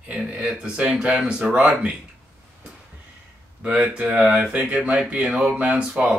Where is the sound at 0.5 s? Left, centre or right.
Right.